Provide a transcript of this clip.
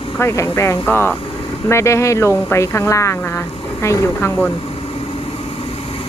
ค่อยแข็งแรงก็ไม่ได้ให้ลงไปข้างล่างนะคะ ให้อยู่ข้างบน